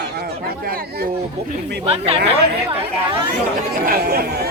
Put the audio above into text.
ความดันอยู่มีบนกับล่าง